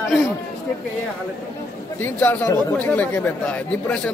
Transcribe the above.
3-4 साल वो कोचिंग लेके बैठा है, डिप्रेशन।